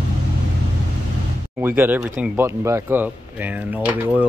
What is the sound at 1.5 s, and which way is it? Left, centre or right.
Speech, centre.